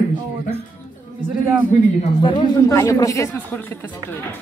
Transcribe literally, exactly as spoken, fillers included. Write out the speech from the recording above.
Вот. Без вреда здоровью. Интересно, сколько это стоит.